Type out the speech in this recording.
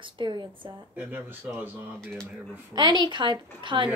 Experience that. I never saw a zombie in here before. Any kind.